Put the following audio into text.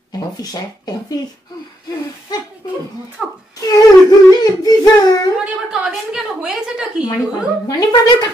MP sir, MP. আরে আবার কাঁদেন কেন, হয়েছেটা কি? Money problem.